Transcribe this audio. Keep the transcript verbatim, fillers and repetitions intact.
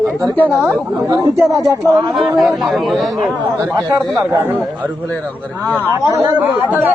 అంతేనా? అంతేనా? అది ఎట్లా ఉంది భూమి? మాట్లాడుతున్నారు. అర్హులైన అందరికీ.